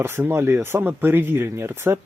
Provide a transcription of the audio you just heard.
Арсеналі саме перевірені рецепти.